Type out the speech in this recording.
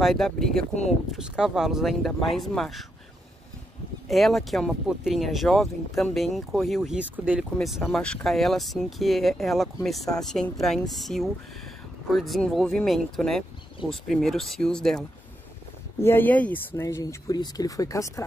Vai dar briga com outros cavalos, ainda mais macho. Ela, que é uma potrinha jovem, também corria o risco dele começar a machucar ela assim que ela começasse a entrar em cio por desenvolvimento, né? Os primeiros cios dela. E aí é isso, né, gente? Por isso que ele foi castrado.